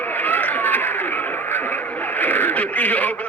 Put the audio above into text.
Ki yoga.